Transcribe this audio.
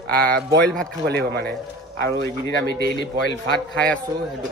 বইল ভাত খাব লাগিব মানে। আৰু এইকেইদিন আমি ডেইলি বইল ভাত খাই আছোঁ। সেইটো।